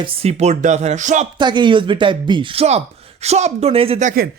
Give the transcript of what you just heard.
C port দেওয়া থাকে, সব থাকে USB type B, সব ড্রোন। এই যে দেখেন।